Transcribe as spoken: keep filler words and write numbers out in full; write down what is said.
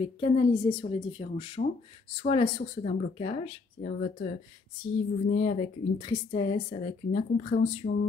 Canaliser sur les différents champs, soit la source d'un blocage, c'est-à-dire votre, si vous venez avec une tristesse, avec une incompréhension,